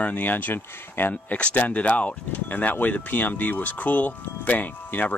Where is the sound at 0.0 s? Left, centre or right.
Left.